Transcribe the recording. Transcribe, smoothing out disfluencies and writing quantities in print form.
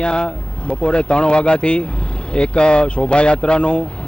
અહીંયા બપોરે 3 વાગ્યાથી એક શોભાયાત્રાનું.